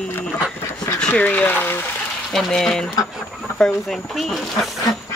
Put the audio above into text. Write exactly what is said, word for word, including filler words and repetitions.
Some Cheerios, and then frozen peas.